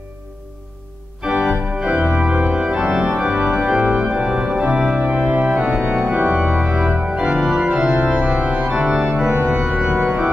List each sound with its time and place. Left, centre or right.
1.2 s organ: centre
6.1 s organ: right
6.4 s organ: centre
8.6 s organ: centre